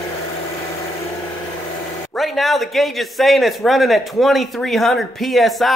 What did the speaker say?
Right now the gauge is saying it's running at 2300 PSI.